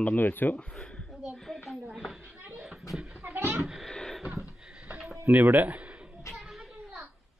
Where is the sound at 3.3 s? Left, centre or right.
Right.